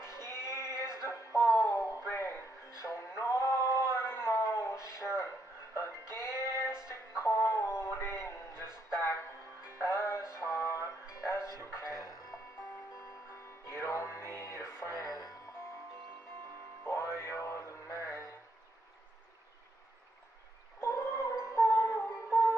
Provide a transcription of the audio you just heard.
Key is to hoping, show no emotion against the coding. Just act as hard as you can. You don't need a friend, boy, you're the man.